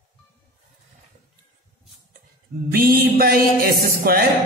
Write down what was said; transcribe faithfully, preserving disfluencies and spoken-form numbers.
B by S square.